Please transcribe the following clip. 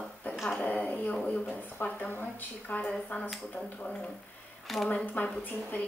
Pe care eu o iubesc foarte mult și care s-a născut într-un moment mai puțin fericit.